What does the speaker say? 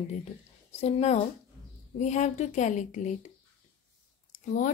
22. So now we have to calculate what